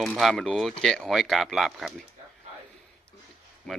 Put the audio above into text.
ผมพามาดูแจะหอยกาบลาบครับนี่ มา